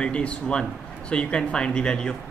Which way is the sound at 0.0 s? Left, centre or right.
Centre.